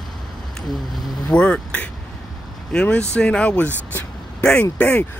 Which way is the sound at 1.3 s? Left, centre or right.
Centre.